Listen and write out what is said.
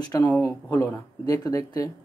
অনুষ্ঠানও হলো না। দেখতে দেখতে।